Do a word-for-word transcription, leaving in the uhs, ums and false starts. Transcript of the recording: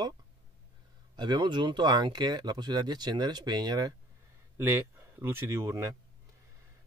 Abbiamo aggiunto anche la possibilità di accendere e spegnere le luci diurne.